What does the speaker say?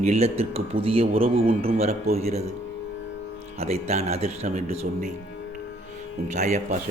இல்லத்திற்கு புதிய உறவு ஒன்றும் வரப்போகிறது. அதைத்தான் அதிர்ஷ்டம் என்று சொன்னேன். உன் சாயப்பா.